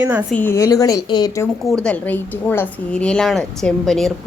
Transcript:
സീരിയലുകളിൽ ഏറ്റവും കൂടുതൽ റേറ്റിംഗുള്ള സീരിയലാണ് ചെമ്പനീർ.